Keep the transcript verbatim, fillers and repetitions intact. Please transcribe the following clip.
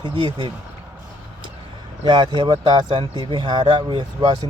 ที่ยี่สิบ ยาเทวตาสันติวิหารเวสวาสิ